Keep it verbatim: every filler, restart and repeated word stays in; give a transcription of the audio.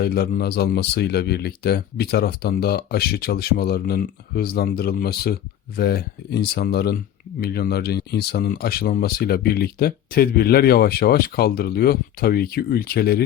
Sayılarının azalmasıyla birlikte bir taraftan da aşı çalışmalarının hızlandırılması ve insanların, milyonlarca insanın aşılanmasıyla birlikte tedbirler yavaş yavaş kaldırılıyor. Tabii ki ülkelerin